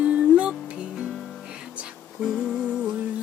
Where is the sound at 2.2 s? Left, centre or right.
Centre.